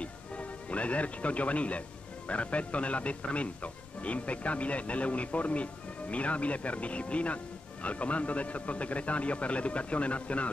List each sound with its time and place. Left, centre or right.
0.0 s speech: left